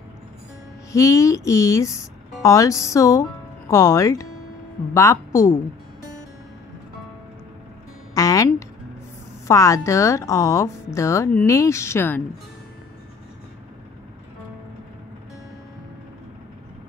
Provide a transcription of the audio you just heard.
He is also called Bapu and father of the nation.